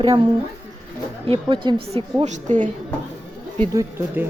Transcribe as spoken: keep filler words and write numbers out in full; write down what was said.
Пряму. І потім всі кошти підуть туди.